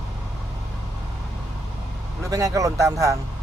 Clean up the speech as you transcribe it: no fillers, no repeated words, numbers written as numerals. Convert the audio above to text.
หรือไม่งั้นก็หล่นตามทาง